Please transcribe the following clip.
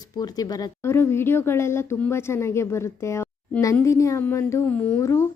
ಸ್ಫೂರ್ತಿ ಬರುತ್ತೆ. ಅವರ ವಿಡಿಯೋಗಳೆಲ್ಲ ತುಂಬ ಚೆನ್ನಾಗೇ ಬರುತ್ತೆ. ನಂದಿನಿ ಅಮ್ಮಂದು 3.